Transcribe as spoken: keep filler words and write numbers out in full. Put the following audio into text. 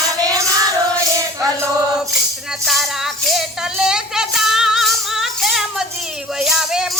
આવે મારો એકલો. કૃષ્ણ તારા કેટલે છે ધામ, કેમ જીવ આવે?